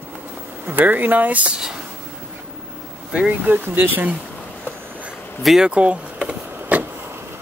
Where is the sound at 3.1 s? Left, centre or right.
Right.